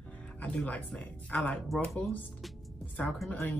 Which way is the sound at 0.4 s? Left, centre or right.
Left.